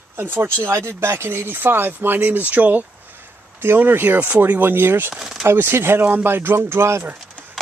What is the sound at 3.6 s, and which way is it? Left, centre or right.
Speech, right.